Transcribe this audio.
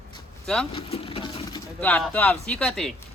ચમ? તો આજ તો આવશી કતે.